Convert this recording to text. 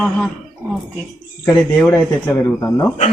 Okay. ఇక్కడ దేవుడు అయితే ఎట్లా పెరుగుతుందో.